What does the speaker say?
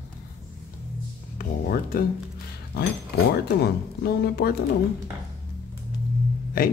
Porta. Ah, é porta, mano. Não, não é porta, não. É.